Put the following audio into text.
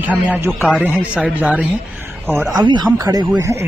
संख्या में यहाँ जो कारें हैं इस साइड जा रही हैं। और अभी हम खड़े हुए हैं।